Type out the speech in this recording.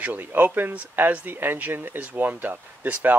Usually opens as the engine is warmed up. This valve